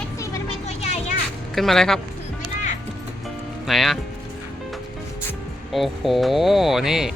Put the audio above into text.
สิมันทำไมตัวใหญ่อ่ะ ขึ้นมาเลยครับ ถึงไหมล่ะ ไหนอะโอ้โห นี่